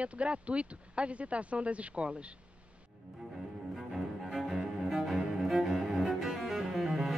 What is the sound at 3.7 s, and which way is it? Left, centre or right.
Cello, centre.